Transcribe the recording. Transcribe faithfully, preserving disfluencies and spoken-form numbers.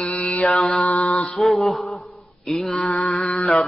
ينصره إن.